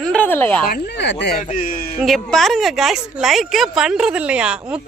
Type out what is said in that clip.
பண்றது இல்லையா? இங்க பாருங்க காய்ஸ், லைக்கே பண்றது இல்லையா?